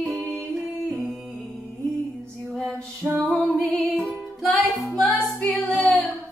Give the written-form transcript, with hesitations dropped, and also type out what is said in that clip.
You have shown me life must be lived.